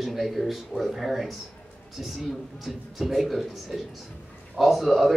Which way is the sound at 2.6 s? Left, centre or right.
Centre.